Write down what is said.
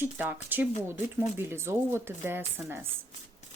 Так, чи будуть мобілізовувати ДСНС?